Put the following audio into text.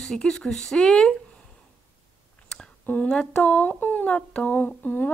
Qu'est-ce que c'est? On attend, on attend, on